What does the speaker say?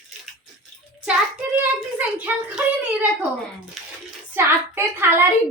চারটেরই এক ডিজাইন, খেয়াল করিনি দেখো, চারটে থালারই।